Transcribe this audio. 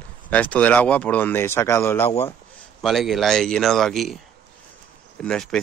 A esto del agua, por donde he sacado el agua, ¿vale? Que la he llenado aquí en una especie.